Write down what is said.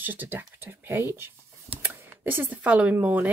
Just a decorative page. This is the following morning.